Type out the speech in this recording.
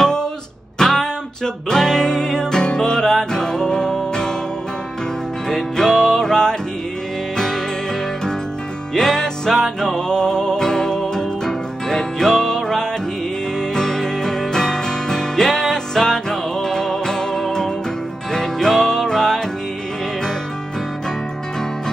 I'm to blame, but I know that you're right here. Yes, I know that you're right here. Yes, I know that you're right here.